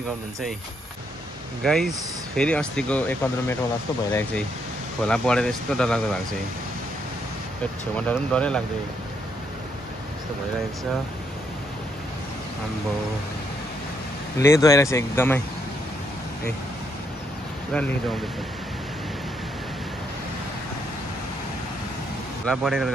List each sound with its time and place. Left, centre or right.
1.6 s speech: centre
5.0 s speech: centre
7.9 s speech: centre
14.4 s speech: centre
22.5 s speech: centre